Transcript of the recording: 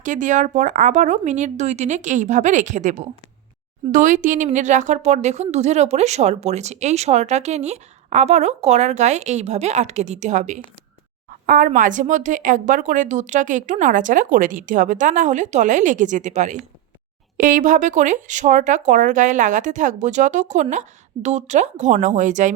দেওয়ার পর আবারও মিনিট 2-3 এইভাবে রেখে দেব। 2-3 মিনিট রাখার পর দেখুন দুধের ওপরে সর পড়েছে। এই সরটাকে নিয়ে আবারও কড়ার গায়ে এইভাবে আটকে দিতে হবে। আর মাঝে মধ্যে একবার করে দুধটাকে একটু নাড়াচাড়া করে দিতে হবে, তা না হলে তলায় লেগে যেতে পারে। এইভাবে করে সরটা কড়ার গায়ে লাগাতে থাকবো যতক্ষণ না দুধটা ঘন হয়ে যায়।